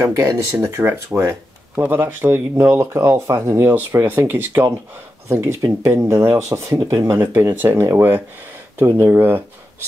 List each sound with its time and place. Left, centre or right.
0.0 s speech: right
7.2 s speech: right